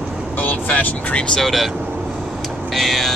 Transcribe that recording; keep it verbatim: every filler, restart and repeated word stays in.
Old-fashioned cream soda. And